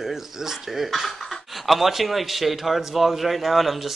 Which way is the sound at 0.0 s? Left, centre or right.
Centre.